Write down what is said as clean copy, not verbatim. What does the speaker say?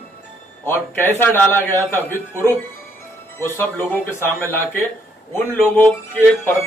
और कैसा डाला गया था विद प्रूफ, वो सब लोगों के सामने लाके उन लोगों के।